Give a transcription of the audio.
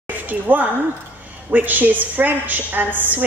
51, which is French and Swiss.